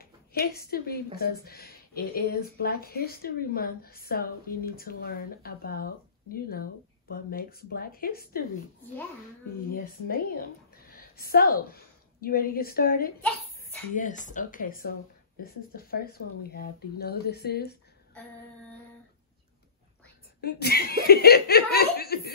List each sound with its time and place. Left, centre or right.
0.0 s a woman's voice: left
9.7 s a woman's voice: left
20.3 s a woman's voice: left